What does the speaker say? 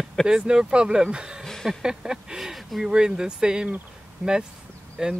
There's no problem. We were in the same mess and